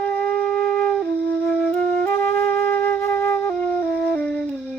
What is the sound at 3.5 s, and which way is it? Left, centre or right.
Wind instrument, centre.